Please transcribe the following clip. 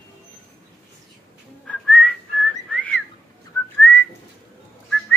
(no speech)